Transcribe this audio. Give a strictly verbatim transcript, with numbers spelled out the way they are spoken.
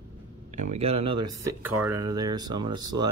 And we got another thick card under there, so I'm gonna slide.